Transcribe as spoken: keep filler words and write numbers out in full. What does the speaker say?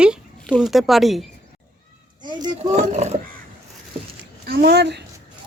তুলতে পারি। এই দেখুন আমার।